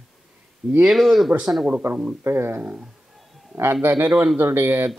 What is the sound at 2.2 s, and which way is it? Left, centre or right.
Speech, right.